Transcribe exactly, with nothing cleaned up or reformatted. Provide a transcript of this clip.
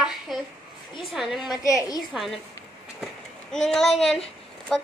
ഈ സാധനം, മറ്റേ ഈ സാധനം നിങ്ങളെ ഞാൻ ഇപ്പൊ.